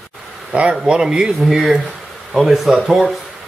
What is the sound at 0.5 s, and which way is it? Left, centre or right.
Speech, right.